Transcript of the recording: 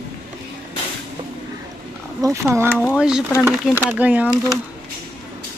Vou falar hoje, pra mim, quem tá ganhando.